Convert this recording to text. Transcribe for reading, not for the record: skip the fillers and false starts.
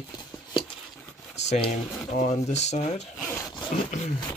Same on this side.